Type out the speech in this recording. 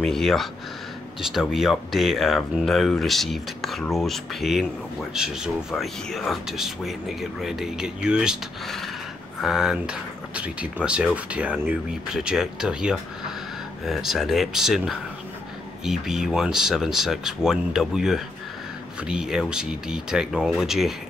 Me here, just a wee update. I have now received Crow's paint, which is over here, just waiting to get ready to get used. And I treated myself to a new wee projector here. It's an Epson EB1761W free LCD technology.